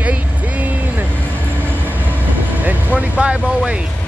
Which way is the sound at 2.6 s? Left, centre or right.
Right.